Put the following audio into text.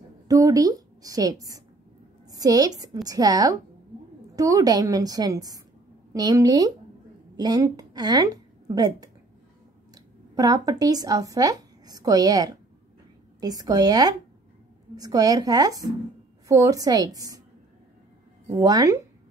2D shapes. Shapes which have two dimensions, namely length and breadth. Properties of a square. The square has four sides. 1,